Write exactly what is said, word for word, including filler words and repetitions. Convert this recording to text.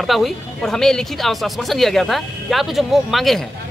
वार्ता हुई और हमें लिखित आश्वासन दिया गया था कि आपके जो मांगे हैं।